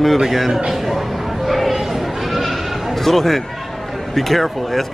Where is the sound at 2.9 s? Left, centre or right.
Centre.